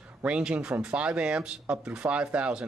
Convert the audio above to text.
ranging from 5 amps up through 5,000